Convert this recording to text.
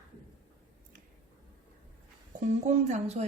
공공장소에.